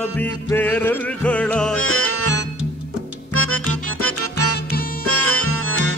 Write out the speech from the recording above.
நபி பேரர்களாய்.